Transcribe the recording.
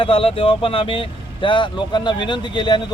आलं तेव्हा पण आम्ही त्या लोकांना विनंती केली आणि.